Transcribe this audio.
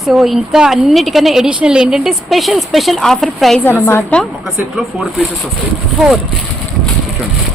So ఇంకా అన్నిటికన్నా additional ఏంటంటే special special offer price అనమాట. ఒక సెట్ లో ఫోర్ పీసెస్ వస్తాయి. ఫోర్. చూడండి.